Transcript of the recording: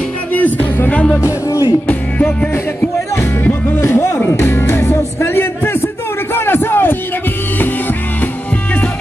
Disco sonando Cherry, toque de cuero, poco de humor, besos calientes y duro corazón.